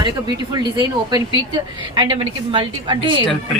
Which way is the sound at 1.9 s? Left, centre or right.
Centre.